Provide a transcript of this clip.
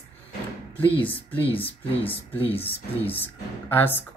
Please, please, please, please, please ask.